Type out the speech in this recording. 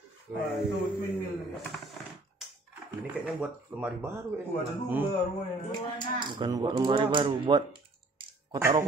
Nah, itu twin mill. Ini kayaknya buat lemari baru ya. Ada dua rumahnya. Bukan buat lemari baru, buat kotak rokok.